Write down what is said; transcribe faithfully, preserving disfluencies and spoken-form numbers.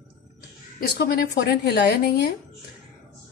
इसको मैंने फ़ौरन हिलाया नहीं है।